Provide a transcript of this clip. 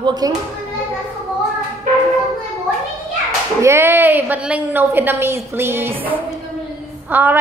Working? Yay, but Linh, no Vietnamese, please. All right.